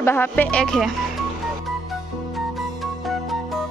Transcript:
वहाँ पे एक है।